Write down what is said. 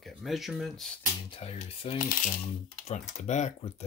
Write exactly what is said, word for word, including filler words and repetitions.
Get measurements, the entire thing from front to back with the